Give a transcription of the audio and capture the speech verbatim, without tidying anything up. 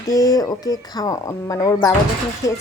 দিয়ে ওকে খাওয়া, মানে ওর বাবা যখন খেয়েছে।